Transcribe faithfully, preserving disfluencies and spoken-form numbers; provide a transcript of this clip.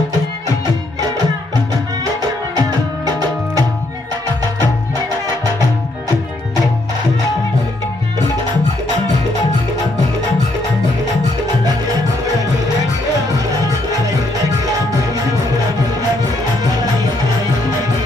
रंगीला घोंगडा घेऊया गिर, मला येताना येऊ द्या गिर. रंगीला घोंगडा घेऊया गिर, मला येताना येऊ द्या गिर.